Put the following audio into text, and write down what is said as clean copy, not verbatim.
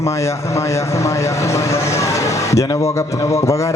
ജനോപകാര.